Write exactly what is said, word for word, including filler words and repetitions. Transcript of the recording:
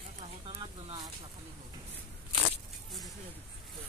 একলা হতাম লাগতো না, একলা খালি হোক।